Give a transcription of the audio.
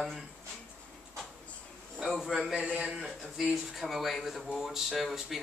Over 1 million of these have come away with awards, so it's been